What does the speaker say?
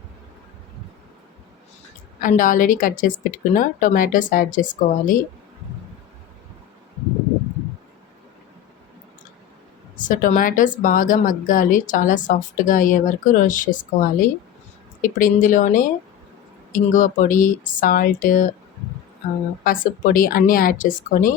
And already cut చేసి పెట్టుకున్న tomatoes add చేసుకోవాలి. సో టొమాటోస్ బాగా మగ్గాలి, చాలా సాఫ్ట్గా అయ్యే వరకు రోస్ట్ చేసుకోవాలి. ఇప్పుడు ఇందులోనే ఇంగువ పొడి, సాల్ట్, పసుపు పొడి అన్నీ యాడ్ చేసుకొని.